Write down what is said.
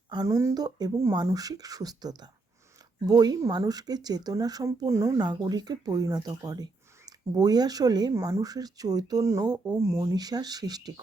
আনন্দ এবং মানসিক সুস্থতা। বই মানুষকে চেতনা সম্পন্ন নাগরিকে পরিণত করে। বই আসলে মানুষের চৈতন্য ও মনীষার সৃষ্টি করে।